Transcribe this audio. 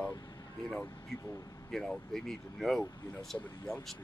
You know, people, you know, they need to know, you know, some of the youngsters.